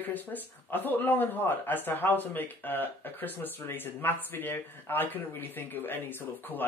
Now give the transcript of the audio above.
Christmas. I thought long and hard as to how to make a Christmas-related maths video, and I couldn't really think of any sort of cool